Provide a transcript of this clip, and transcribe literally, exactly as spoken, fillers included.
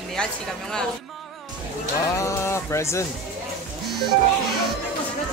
嚟一次咁樣啊。哇，present。